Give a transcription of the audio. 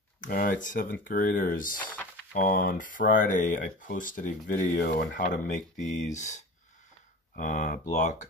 All right, seventh graders. On Friday, I posted a video on how to make these block